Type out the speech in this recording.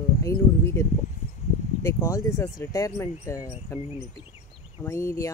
500 வீடு இருக்கும். They call this as retirement community. அமைதியாக.